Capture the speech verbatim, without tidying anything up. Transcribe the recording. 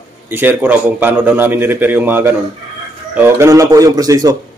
I-share ko raw kung paano daw namin ni-repair yung mga ganun. So, ganun lang po yung proseso.